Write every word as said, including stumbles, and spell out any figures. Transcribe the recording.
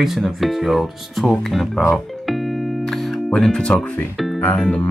Creating a video just talking about wedding photography and the